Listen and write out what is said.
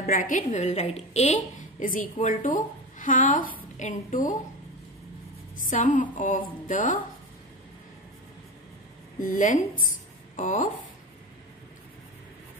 Bracket, we will write A is equal to half into sum of the lengths of